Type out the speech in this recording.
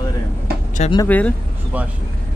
ചേട്ടന്റെ പേര്? സുഭാഷ്.